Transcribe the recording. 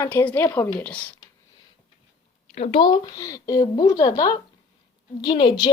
Parantezle yapabiliriz. Do burada da yine C.